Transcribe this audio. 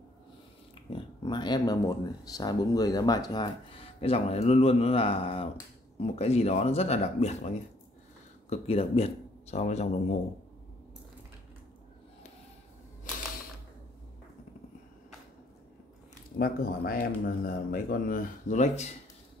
Mã SM1 này, size 40 giá 3,2 triệu. Cái dòng này luôn luôn nó là một cái gì đó nó rất là đặc biệt các bác nhé, cực kỳ đặc biệt so với dòng đồng hồ. Bác cứ hỏi mãi em là mấy con Rolex.